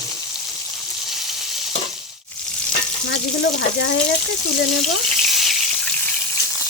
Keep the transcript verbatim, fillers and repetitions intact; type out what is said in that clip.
মাছগুলো ভাজা হয়ে গেছে, তুলে নেব।